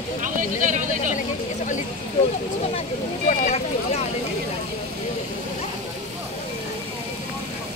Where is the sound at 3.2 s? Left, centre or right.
Left.